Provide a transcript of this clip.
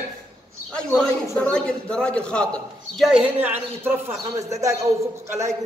أيوه راجل، ده راجل خاطر جاي هنا يعني يترفع 5 دقائق أو يفك قلايقه.